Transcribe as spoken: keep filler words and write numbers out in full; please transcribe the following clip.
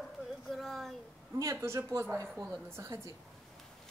Поиграю. Нет, уже поздно и холодно. Заходи.